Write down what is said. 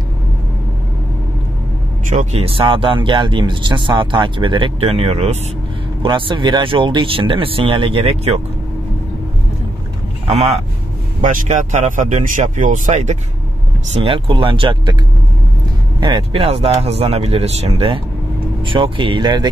Çok iyi. Sağdan geldiğimiz için sağ takip ederek dönüyoruz. Burası viraj olduğu için değil mi? Sinyale gerek yok. Ama başka tarafa dönüş yapıyor olsaydık sinyal kullanacaktık. Evet, biraz daha hızlanabiliriz şimdi. Çok iyi. İleride.